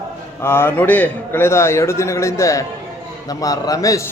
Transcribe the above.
ನೋಡಿ, ಕಳೆದ 2 ದಿನಗಳ ಹಿಂದೆ ನಮ್ಮ ರಮೇಶ್.